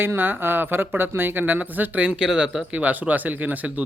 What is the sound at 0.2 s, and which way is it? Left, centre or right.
Speech, right.